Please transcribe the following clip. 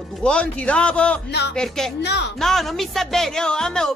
Due conti dopo. No. Perché? No. No, non mi sta bene, oh, a me.